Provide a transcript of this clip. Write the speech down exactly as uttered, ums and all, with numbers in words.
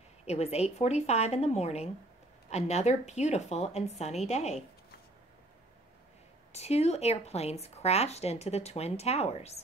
It was eight forty-five in the morning, another beautiful and sunny day. Two airplanes crashed into the Twin Towers.